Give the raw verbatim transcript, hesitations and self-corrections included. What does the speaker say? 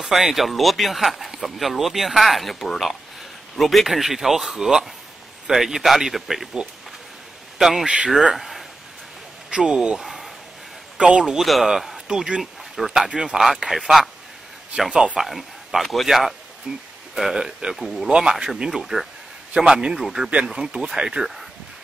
翻译叫罗宾汉，怎么叫罗宾汉就不知道。Rubicon 是一条河，在意大利的北部。当时驻高卢的督军就是大军阀凯撒，想造反，把国家，嗯，呃，古罗马是民主制，想把民主制变成独裁制。